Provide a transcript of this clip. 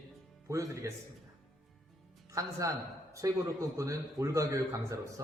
보여드리겠습니다. 항상 최고를 꿈꾸는 올가교육 강사로서.